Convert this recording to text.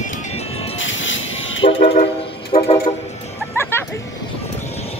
(no speech)